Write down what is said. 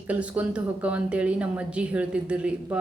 ಕಲ್ಸ್ಕೊಂತ ಹೊಕ್ಕವ ಅಂತೇಳಿ ನಮ್ಮ ಅಜ್ಜಿ ಹೇಳ್ತಿದ್ರಿ.